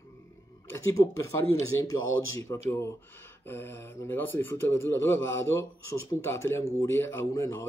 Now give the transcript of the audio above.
È tipo, per farvi un esempio, oggi proprio nel negozio di frutta e verdura dove vado sono spuntate le angurie a 1,9